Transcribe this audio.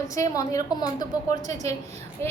বলছে, এরকম মন্তব্য করছে যে।